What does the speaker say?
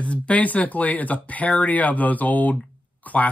It's a parody of those old classic.